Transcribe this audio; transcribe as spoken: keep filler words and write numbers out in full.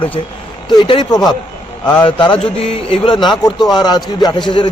করেছে। তো এটারই প্রভাব। আর তারা যদি এগুলো না করতো আর আজকে যদি আঠাশ হাজার।